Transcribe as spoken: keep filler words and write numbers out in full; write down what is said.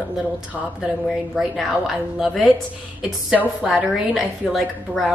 Little top that I'm wearing right now. I love it. It's so flattering. I feel like brown